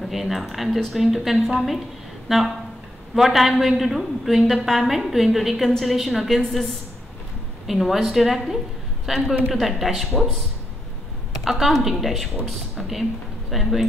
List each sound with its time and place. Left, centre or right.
0.0 s a woman's voice: centre
11.4 s a woman's voice: centre